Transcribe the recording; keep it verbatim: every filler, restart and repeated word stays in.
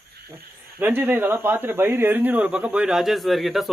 ரஞ்சிதம் இதெல்லாம் பார்த்துட்டு வயிறு எரிஞ்சுன்னு ஒரு பக்கம் போய் ராஜேஷ் சார் கிட்ட.